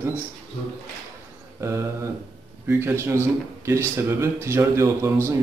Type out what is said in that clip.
Büyükelçimizin geliş sebebi ticari diyaloglarımızın.